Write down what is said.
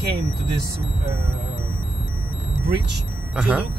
Came to this bridge to look.